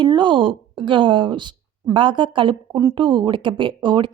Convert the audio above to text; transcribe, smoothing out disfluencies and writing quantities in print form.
బాగా కలుపుకుంటూ.